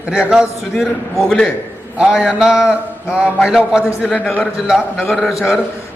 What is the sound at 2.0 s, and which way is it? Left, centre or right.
A man's voice, centre.